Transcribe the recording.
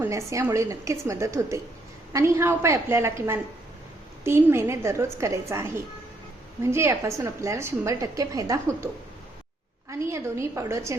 होण्यास यामुळे नक्कीच मदत होते. आणि हा उपाय आपल्याला किमान 3 महिने दररोज करायचा आहे, म्हणजे यापासून आपल्याला 100% फायदा होतो. आणि या दोन्ही पावडरचे